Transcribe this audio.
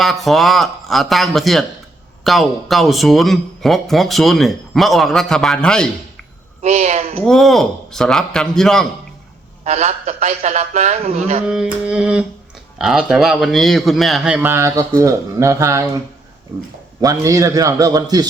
ว่าขอต่างประเทศ 990 660 นี่ มาออกรัฐบาลไทย แม่น โอ้ สลับกันพี่น้อง สลับจะไปสลับมาอย่างนี้นะ เอาแต่ว่าวันนี้คุณแม่ให้มาก็คือแนวทางวันนี้นะพี่น้องเด้อ วันที่